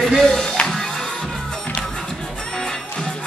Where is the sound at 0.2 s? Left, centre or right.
Centre.